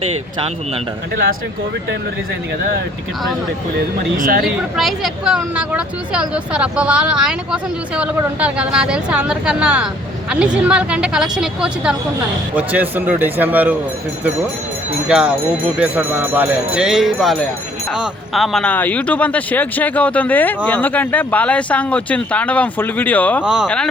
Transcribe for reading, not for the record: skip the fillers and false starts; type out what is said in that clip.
Chance ఉందంటారు? అంటే last time Covid టైంలో రిలీజ్ అయింది కదా, టికెట్ ప్రైస్ కూడా ఎక్కువ లేదు. మరి ఈసారి? ఇప్పుడు ప్రైస్ ఎక్కువ ఉన్నా కూడా చూసే వాళ్ళు చూస్తారు. అబ్బా, వాళ్ళు ఆయన కోసం చూసే వాళ్ళు కూడా ఉంటారు కదా. నాకు తెలిసి అందరికన్నా అన్ని సినిమాల కంటే కలెక్షన్ ఎక్కువ వచ్చింది అనుకుంటున్నాను. వచ్చేస్తుండ్రు డిసెంబరు 5కు. ఇంకా ఊపు ఊపేస్తాడు మన బాలయ్య. జై బాలయ్య. మన యూట్యూబ్ అంతా షేక్ షేక్ అవుతుంది, ఎందుకంటే బాలయ్య సాంగ్ వచ్చింది తాండవం ఫుల్ వీడియో. ఎలాంటి.